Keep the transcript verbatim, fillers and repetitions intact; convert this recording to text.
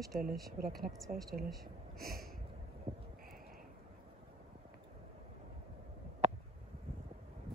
Zweistellig oder knapp zweistellig.